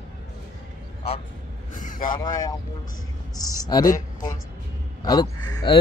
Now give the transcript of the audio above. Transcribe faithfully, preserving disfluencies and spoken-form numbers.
आप गाना है। अरे अरे। अरे।